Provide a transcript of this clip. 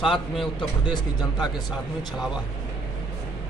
साथ में उत्तर प्रदेश की जनता के साथ में छलावा है।